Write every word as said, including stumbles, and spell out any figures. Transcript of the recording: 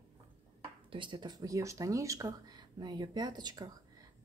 То есть это в ее штанишках, на ее пяточках.